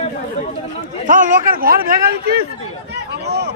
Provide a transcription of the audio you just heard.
লোকের ঘর ভেঙে দিচ্ছিস।